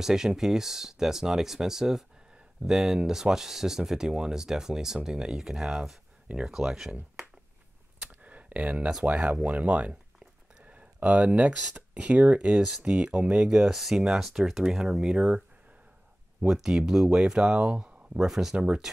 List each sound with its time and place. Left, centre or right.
0.0 s speech: centre
8.1 s a sound: right
9.0 s speech: right
10.7 s a sound: right
11.6 s speech: right
16.3 s speech: centre; by 18.2 s right
18.2 s speech: centre